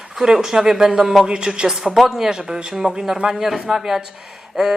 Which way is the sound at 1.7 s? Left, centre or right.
Centre.